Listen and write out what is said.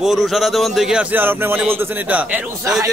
গরু সারা দেবন দেখে আসছি, আর আপনি মানে বলতেছেন এটা।